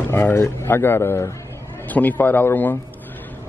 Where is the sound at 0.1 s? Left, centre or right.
Left.